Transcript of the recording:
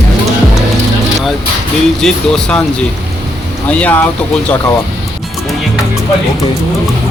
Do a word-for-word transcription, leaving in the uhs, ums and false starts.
આ દિલજીત દોસાંજી અહીંયા આવતો કુલચા ખાવા. ઓકે.